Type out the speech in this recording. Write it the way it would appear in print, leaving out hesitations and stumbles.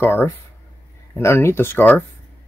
Scarf, and underneath the scarf,